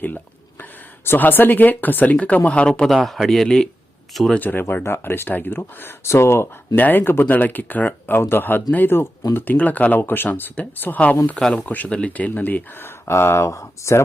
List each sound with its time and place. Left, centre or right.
1.0 s speech: left; by 2.9 s centre
2.9 s speech: centre
4.4 s speech: left
6.7 s speech: left
13.1 s speech: left